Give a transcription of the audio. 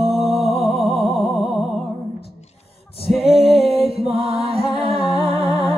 Take my hand.